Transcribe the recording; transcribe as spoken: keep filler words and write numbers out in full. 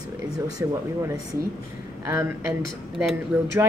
is also what we want to see. Um, and then we'll dry.